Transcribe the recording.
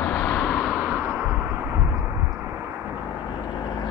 (no speech)